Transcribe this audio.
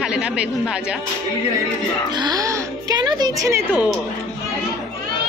খালে না বেগুন ভাজা। কেন দিচ্ছে না তো?